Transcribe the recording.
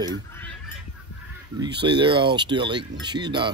You can see they're all still eating. She's not